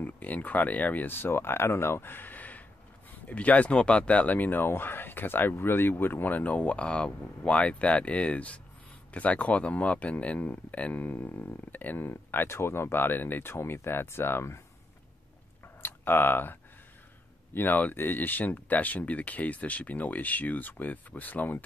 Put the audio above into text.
in crowded areas. So I don't know. If you guys know about that, let me know, because I really would want to know why that is. Because I called them up and I told them about it, and they told me that you know, that shouldn't be the case. There should be no issues with slowing